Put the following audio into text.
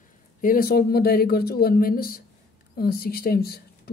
यसलाई सल्भ म डाइरेक्ट गर्छु, 1 minus 6 times.